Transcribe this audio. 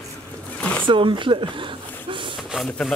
So unclear.